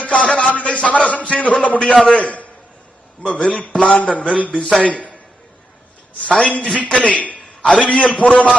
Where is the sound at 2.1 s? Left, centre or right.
Left.